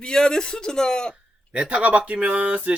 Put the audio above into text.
미안해, 수준아. 메타가 바뀌면 쓸.